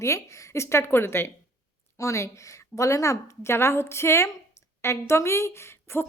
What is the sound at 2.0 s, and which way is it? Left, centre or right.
A woman's voice, left.